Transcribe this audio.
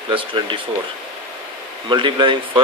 plus 24. Multiplying first.